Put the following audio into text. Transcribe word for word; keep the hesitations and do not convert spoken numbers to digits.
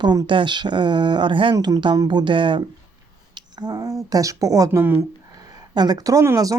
Теж е, аргентум, там буде е, теж по одному електрону. На.